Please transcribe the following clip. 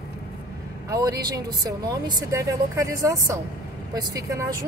A origem do seu nome se deve à localização, pois fica na